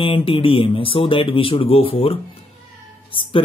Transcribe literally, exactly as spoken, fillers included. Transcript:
And T D M A, so that we should go for.